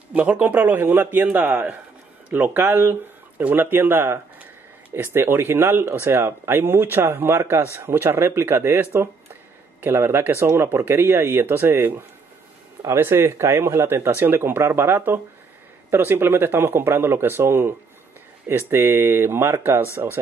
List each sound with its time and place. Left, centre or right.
0.1 s speech: centre